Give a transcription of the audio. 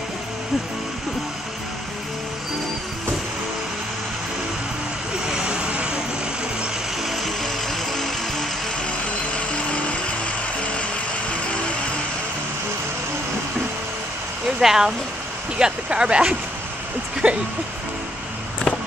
Here's Al. He got the car back. It's great.